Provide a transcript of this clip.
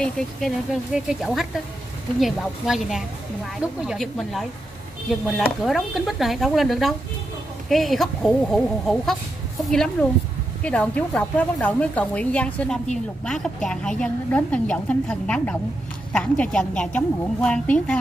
Cái chỗ hách đó cũng như bọc qua vậy nè, mình đút cái giò giật mình lại cửa đóng kính bích rồi đâu có lên được đâu. Cái khóc hụ hụ hụ hụ khóc khóc dữ lắm luôn. Cái đoàn chú Lộc đó bắt đầu mới cầu nguyện gian sinh Tam Thiên Lục Bá khắp tràng hại dân đến thân dậu thánh thần náo động, tảm cho trần nhà chống ruộng quan tiếng tha.